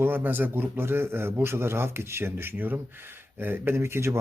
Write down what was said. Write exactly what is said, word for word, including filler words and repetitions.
Buna benzer grupları e, Bursa'da rahat geçeceğini düşünüyorum. E, benim ikinci